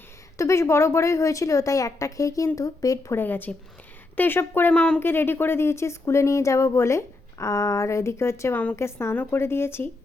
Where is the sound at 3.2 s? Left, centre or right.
Left.